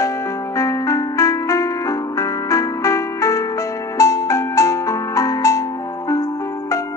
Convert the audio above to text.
(no speech)